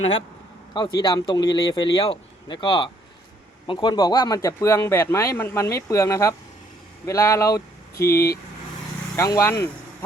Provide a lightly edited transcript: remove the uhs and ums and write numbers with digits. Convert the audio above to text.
นะครับ เข้าสีดำตรงรีเลย์ไฟเลี้ยว แล้วก็ บางคนบอกว่ามันจะเปลืองแบตไหมมันไม่เปลืองนะครับ เวลาเราขี่ กลางวัน